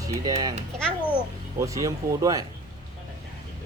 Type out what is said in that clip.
สีแดง สีชมพู โอ้สีชมพูด้วย